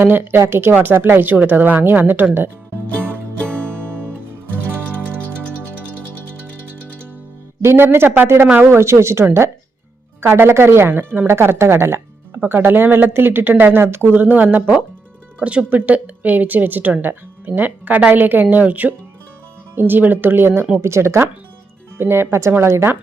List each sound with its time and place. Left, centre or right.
0.0 s speech: right
0.7 s speech: right
3.5 s music: right
7.6 s speech: right
8.5 s speech: right
10.2 s speech: right
12.5 s speech: right
13.8 s speech: right
14.1 s speech: right
15.4 s speech: right
20.8 s speech: right
21.9 s speech: right